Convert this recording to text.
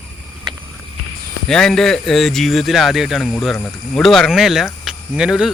ഞാൻ എന്റെ ജീവിതത്തിൽ ആദ്യമായിട്ടാണ് ഇങ്ങോട്ട് വരണത്. ഇങ്ങോട്ട് വരണേയല്ല, ഇങ്ങനെ ഒരു